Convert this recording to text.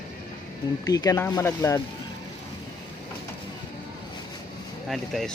Munti ka na malaglag. Dito tayo.